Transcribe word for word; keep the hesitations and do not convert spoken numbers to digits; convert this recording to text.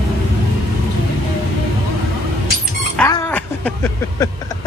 Ah!